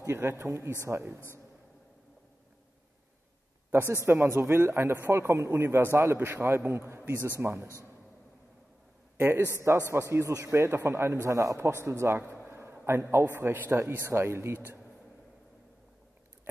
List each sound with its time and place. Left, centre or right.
0.1 s speech: right
3.7 s speech: right
9.2 s speech: right
9.6 s a man's voice: right
10.5 s speech: right
11.3 s speech: right
12.4 s a sound: right
13.7 s speech: right